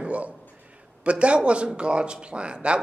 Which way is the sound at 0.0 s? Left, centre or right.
Right.